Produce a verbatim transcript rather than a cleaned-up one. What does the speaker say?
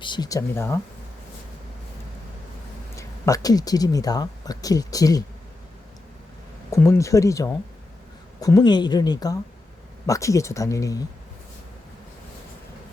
실자입니다. 막힐 길입니다. 막힐 길. 구멍혈이죠. 구멍에 이르니까 막히겠죠, 당연히.